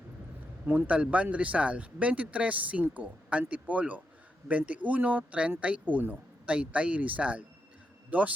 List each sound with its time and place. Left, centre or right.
0.6 s speech: right